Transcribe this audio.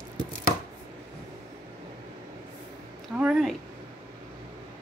All right.